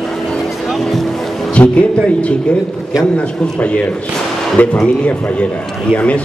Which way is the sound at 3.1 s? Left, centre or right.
Left.